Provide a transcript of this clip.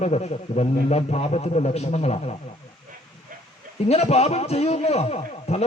ഇതെല്ലാം പാപത്തിന്റെ ലക്ഷണങ്ങളാണ്. ഇങ്ങനെ പാപം ചെയ്യുന്നതാ.